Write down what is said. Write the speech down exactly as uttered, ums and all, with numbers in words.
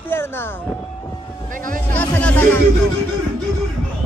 Pierna. Venga, venga. No se nota tanto.